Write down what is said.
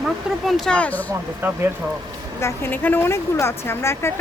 মাত্র 50। মাত্র 50, তাও বেল্ট সহ। দেখেন এখানে অনেকগুলো আছে, আমরা একটা একটা।